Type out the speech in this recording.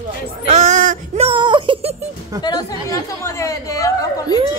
Ah, no. Pero se mira como de arroz con leche.